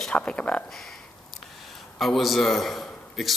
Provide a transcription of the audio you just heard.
Topic about? I was.